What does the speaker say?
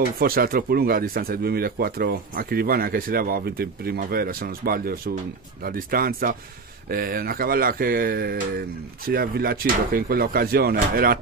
Forse era troppo lunga la distanza del 2004 a Chilivani, anche se aveva vinto in primavera, se non sbaglio, sulla distanza. Una cavalla che sia Villacito che in quell'occasione era